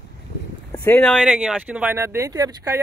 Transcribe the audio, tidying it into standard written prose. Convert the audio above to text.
Sei não, hein, neguinho? Acho que não vai nada nem tempo de cair.